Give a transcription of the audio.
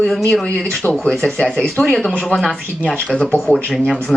Мірою відштовхується вся ця історія, тому що вона східнячка за походженням.